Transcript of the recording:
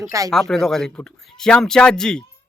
आपल्या दोघांचा एक फोटो. ही आमची आजी.